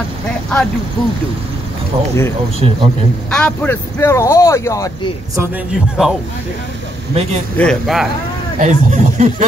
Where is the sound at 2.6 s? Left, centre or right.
Right.